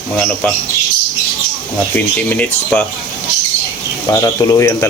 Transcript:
Mga ano pa, mga 20 minutes pa para tuluyan talaga.